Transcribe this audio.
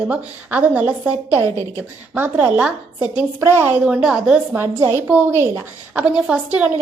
അത് നല്ല സെറ്റായിട്ടിരിക്കും. മാത്രമല്ല സെറ്റിംഗ് സ്പ്രേ ആയതുകൊണ്ട് അത് സ്മഡ്ജായി പോവുകയില്ല. അപ്പം ഞാൻ ഫസ്റ്റ് കണ്ണിൽ